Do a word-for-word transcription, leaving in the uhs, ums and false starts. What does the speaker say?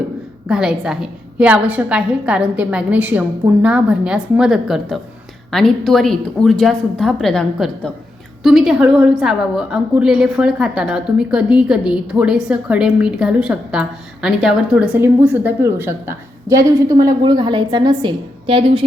घालायचं आहे. हे आवश्यक आहे कारण ते मॅग्नेशियम पुन्हा भरण्यास मदत करतं आणि त्वरित ऊर्जासुद्धा प्रदान करतं. तुम्ही ते हळूहळू चावावं. अंकुरलेले फळ खाताना तुम्ही कधी कधी थोडेसं खडे मीठ घालू शकता आणि त्यावर थोडंसं लिंबूसुद्धा पिळू शकता. ज्या दिवशी तुम्हाला गूळ घालायचा नसेल त्या दिवशी.